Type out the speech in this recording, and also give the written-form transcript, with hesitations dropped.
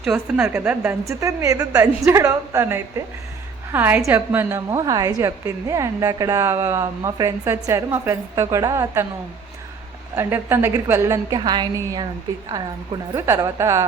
చూస్తున్నారు కదా, దంచుతుంది ఏదో దంచడం. తనైతే హాయ్ చెప్పమన్నాము, హాయ్ చెప్పింది. అండ్ అక్కడ మా ఫ్రెండ్స్ వచ్చారు. మా ఫ్రెండ్స్తో కూడా తను అంటే తన దగ్గరికి వెళ్ళడానికి హాయ్ని అని అనుకున్నారు. తర్వాత.